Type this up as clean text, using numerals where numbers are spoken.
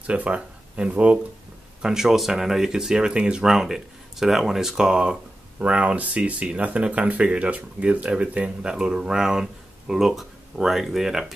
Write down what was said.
So if I invoke Control Center, now you can see everything is rounded. So that one is called RoundCC. Nothing to configure, just gives everything that little round look right there, that